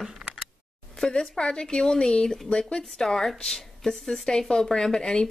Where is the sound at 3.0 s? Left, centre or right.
Centre.